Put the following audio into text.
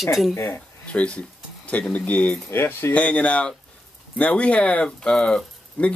Yeah. Tracy taking the gig. Yeah, she is. Hanging out. Now we have Nick.